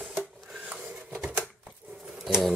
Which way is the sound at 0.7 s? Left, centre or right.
Centre.